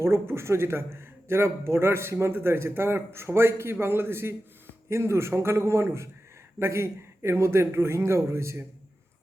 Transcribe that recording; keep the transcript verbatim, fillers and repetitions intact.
বড় প্রশ্ন যেটা, যারা বর্ডার সীমান্তে দাঁড়িয়েছে তারা সবাই কি বাংলাদেশি হিন্দু সংখ্যালঘু মানুষ, নাকি এর মধ্যে রোহিঙ্গাও রয়েছে?